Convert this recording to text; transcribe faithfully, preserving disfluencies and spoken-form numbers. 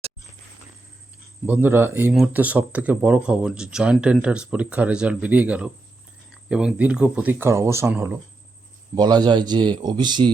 বন্ধুরা, এই মুহূর্তে সবথেকে বড় খবর যে জয়েন্ট এন্ট্রান্স পরীক্ষার রেজাল্ট বেরিয়ে গেল এবং দীর্ঘ প্রতীক্ষার অবসান হলো। বলা যায় যে ওবিসি।